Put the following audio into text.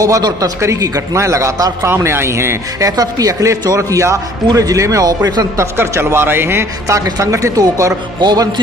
गोवध और तस्करी की घटनाएं लगातार सामने आई हैं। एसएसपी अखिलेश चौरसिया पूरे जिले में ऑपरेशन तस्कर चलवा रहे हैं ताकि संगठित होकर गौवंशी।